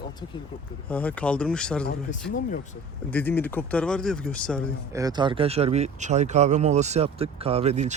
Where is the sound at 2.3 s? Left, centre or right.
Left.